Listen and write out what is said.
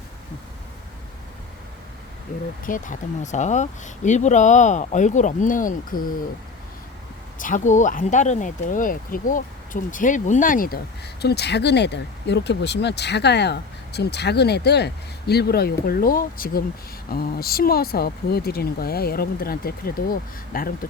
요렇게 다듬어서 일부러 얼굴 없는 그 자구 안 다른 애들, 그리고 좀 제일 못난이들, 좀 작은 애들, 요렇게 보시면 작아요. 지금 작은 애들 일부러 요걸로 지금 심어서 보여드리는 거예요. 여러분들한테 그래도 나름 또.